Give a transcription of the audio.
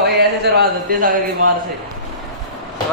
भाई ऐसे शुरुआत होती है सागर की मार से।